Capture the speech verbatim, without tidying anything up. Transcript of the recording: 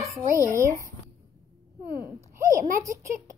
Sleeve. Hmm. Hey, a magic trick.